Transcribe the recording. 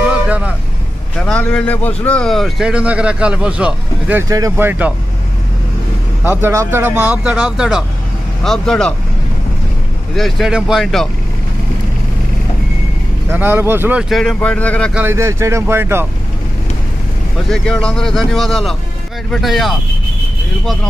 తెనాలి వెళ్ళే బస్సులు స్టేడియం దగ్గర ఎక్కాలి బస్సు. ఇదే స్టేడియం పాయింట్. ఆపుతాడు ఆపుతాడమ్మా, ఆపుతాడు ఆపుతాడు ఆపుతాడు. ఇదే స్టేడియం పాయింట్. తెనాలి బస్సులు స్టేడియం పాయింట్ దగ్గర ఎక్కాలి. ఇదే stadium point. Bus ఎక్కే వాళ్ళందరికీ ధన్యవాదాలు. పాయింట్ పెట్టయ్యా, వెళ్ళిపోతున్నాం.